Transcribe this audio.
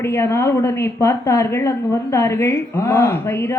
அப்படியானால் உடனே பார்த்தார்கள், அங்கு வந்தார்கள்.